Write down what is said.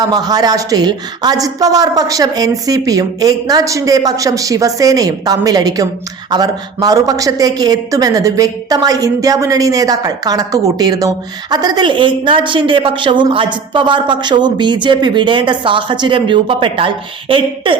മഹാരാഷ്ട്രയിൽ അജിത് പവാർ പക്ഷം NCPയും ഏക്നാഥ് ഷിൻഡെ പക്ഷം ശിവസേനയും തമ്മിലടിക്കും. അവർ മറുപക്ഷത്തേക്ക് എത്തുമെന്നത് വ്യക്തമായി ഇന്ത്യ മുന്നണി നേതാക്കൾ കണക്കുകൂട്ടിയിരുന്നു. അത്തരത്തിൽ ഏക്നാഥ് ഷിൻഡെ പക്ഷവും അജിത് പവാർ പക്ഷവും BJP വിടേണ്ട സാഹചര്യം രൂപപ്പെട്ടാൽ 8